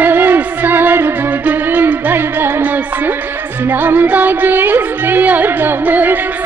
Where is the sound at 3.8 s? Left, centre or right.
Right.